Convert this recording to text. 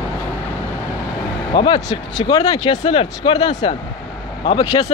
Baba çık, çık oradan, kesilir. Çık oradan sen. Abi kesil.